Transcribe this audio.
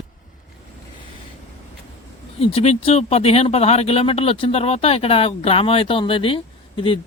ఇంచుమించు 15-16 కిలోమీటర్లు వచ్చిన తర్వాత ఇక్కడ గ్రామం అయితే ఉంది. ఇది.